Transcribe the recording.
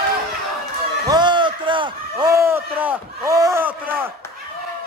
Outra, outra, outra.